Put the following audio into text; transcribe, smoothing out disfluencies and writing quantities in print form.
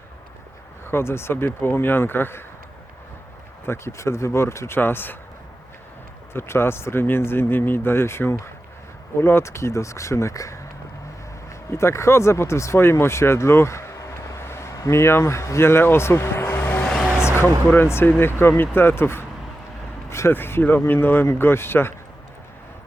Chodzę sobie po Łomiankach. Taki przedwyborczy czas. To czas, który między innymi daje się ulotki do skrzynek. I tak chodzę po tym swoim osiedlu. Mijam wiele osób z konkurencyjnych komitetów. Przed chwilą minąłem gościa.